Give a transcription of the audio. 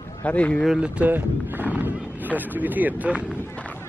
Här är ju lite festiviteter.